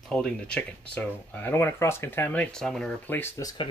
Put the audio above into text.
holding the chicken. So I don't want to cross-contaminate, so I'm going to replace this cutting